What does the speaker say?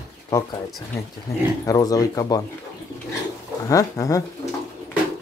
Толкается, гляньте, гляньте. Розовый кабан. Ага.